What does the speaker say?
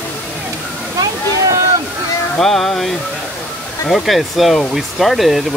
Thank you. Bye. Okay, so we started